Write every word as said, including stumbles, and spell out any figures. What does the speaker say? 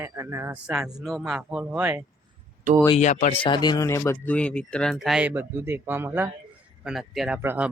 અને સાંજનો માહોલ હોય તો અહીંયા પ્રસાદીનું ને એ બધું વિતરણ થાય, એ બધું દેખવા મળે. અને અત્યારે આપણે.